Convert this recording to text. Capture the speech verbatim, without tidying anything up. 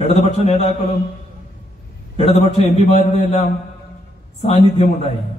ഇടതുപക്ഷ നേതാക്കളും ഇടതുപക്ഷ എം പിമാരുടെ എല്ലാം സാന്നിധ്യമുണ്ടായി.